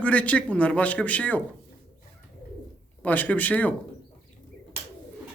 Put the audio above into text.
Üretecek bunlar. Başka bir şey yok. Başka bir şey yok.